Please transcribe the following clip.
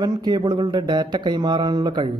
കേബിളുകളുടെ data കൈമാറാനുള്ള കഴിവ്.